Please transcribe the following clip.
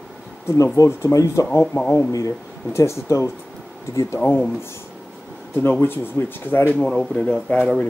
Put no voltage to them. I used my ohmmeter and tested those to get the ohms to know which was which, because I didn't want to open it up. I had already